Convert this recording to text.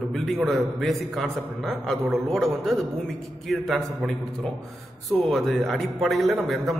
ஒரு பில்டிங்கோட பேசிக் கான்செப்ட்னா அதோட லோடை வந்து அது பூமிக்கு கீழே ட்ரான்ஸ்ஃபர் பண்ணி கொடுத்துரும். ஸோ அது அடிப்படையில் நம்ம எந்த